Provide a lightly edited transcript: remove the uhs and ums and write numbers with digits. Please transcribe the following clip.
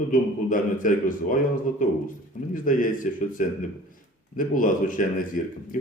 Думку давньої церкви розвивав Іоанн Златоуст. Мені здається, що це не була звичайна зірка. І